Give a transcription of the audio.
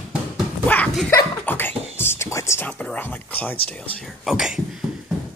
Wow. Okay, quit stomping around like Clydesdales here. Okay.